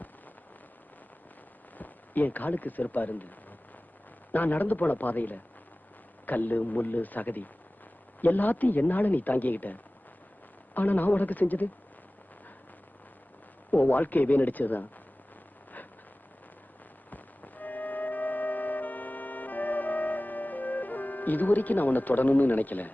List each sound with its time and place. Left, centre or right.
1.8 s speech: left
10.8 s speech: left
13.7 s speech: left
17.1 s music: left